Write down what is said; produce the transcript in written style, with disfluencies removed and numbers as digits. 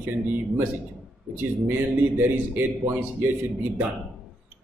The message, which is mainly there is 8 points here should be done.